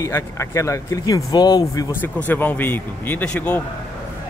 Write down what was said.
Aquele que envolve você conservar um veículo. E ainda chegou.